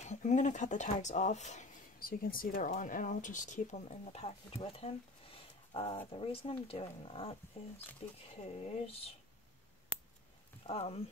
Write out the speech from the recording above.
I'm gonna cut the tags off so you can see they're on, and I'll just keep them in the package with him. The reason I'm doing that is because